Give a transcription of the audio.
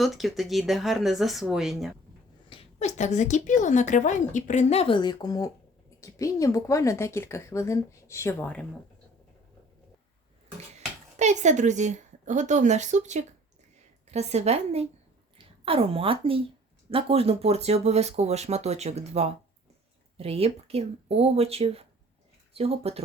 Тоді йде гарне засвоєння. Ось так закипіло, накриваємо і при невеликому кипінні буквально декілька хвилин ще варимо. Та й все, друзі, готов наш супчик. Красивенний, ароматний. На кожну порцію обов'язково шматочок 2 рибки, овочів, всього потрошку.